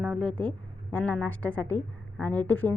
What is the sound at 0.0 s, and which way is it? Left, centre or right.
A woman's voice, centre.